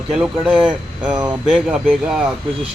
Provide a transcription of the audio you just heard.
ಕೆಲವು ಕಡೆ ಬೇಗ ಬೇಗ ಅಕ್ವಿಸಿಷನ್.